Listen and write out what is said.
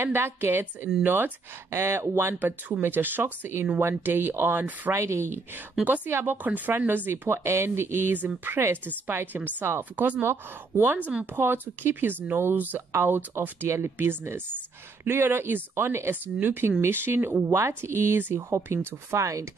And that gets not one but two major shocks in one day on Friday. Nkosiyabo confronts Nozipho and is impressed despite himself. Cosmo warns Mpho to keep his nose out of daily business. Luyolo is on a snooping mission. What is he hoping to find?